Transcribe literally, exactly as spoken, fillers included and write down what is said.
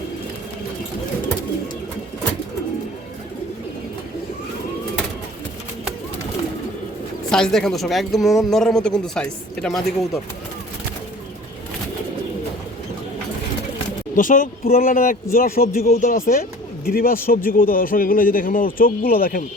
Size দেখেন দর্শক, একদম নরের মতো কিন্তু সাইজ। এটা মাদি কবুতর। দর্শক, পুরান লাইনের এক জোড়া সবজি কবুতর আছে, গিরিবাজ সবজি কবুতর। দর্শক, এগুলো যে দেখেন, ওর চোখগুলো দেখেন।